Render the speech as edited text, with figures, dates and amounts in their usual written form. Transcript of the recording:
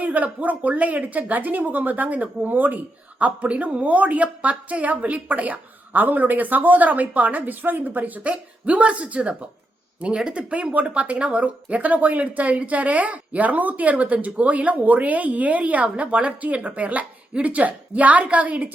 கோயில்களை பூரா கொள்ளையடிச்ச கஜினி முகமது தாங்க இந்த மோடி அப்படின்னு மோடிய பச்சையா வெளிப்படையா அவங்களுடைய சகோதர அமைப்பான விஸ்வ இந்து பரிஷத்தை விமர்சிச்சதப்போ நீங்க எடுத்து இப்பயும் போட்டு பாத்தீங்கன்னா வரும். எத்தனை கோயில் இடிச்சாரு? 265 கோயில ஒரே ஏரியாவுல வளர்ச்சி என்ற பெயர்ல இடிச்சார். யாருக்காக இடிச்சார்?